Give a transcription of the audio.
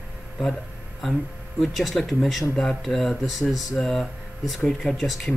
But I would just like to mention that this credit card just came